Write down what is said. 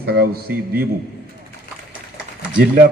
സഖാവ് സി ദീപു, ജില്ലാ.